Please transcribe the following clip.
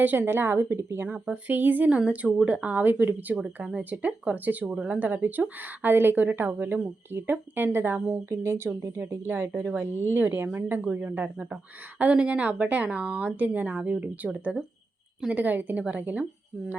ശേഷം എന്തായാലും ആവി പിടിപ്പിക്കണം. അപ്പോൾ ഫേസിനൊന്ന് ചൂട് ആവി പിടിപ്പിച്ച് കൊടുക്കാമെന്ന് വെച്ചിട്ട് കുറച്ച് ചൂടുവെള്ളം തിളപ്പിച്ചു. അതിലേക്കൊരു ടവല് മുക്കിയിട്ട് എന്റെ മൂക്കിന്റെയും ചുണ്ടിന്റെ ഇടയിലായിട്ടൊരു വലിയൊരു എമണ്ടൻ കുഴി ഉണ്ടായിരുന്നു കേട്ടോ. അതുകൊണ്ട് ഞാൻ അവിടെയാണ് ആദ്യം ഞാൻ ആവി പിടിപ്പിച്ച് കൊടുത്തത്. എന്നിട്ട് കഴുത്തിന് പിറകിലും.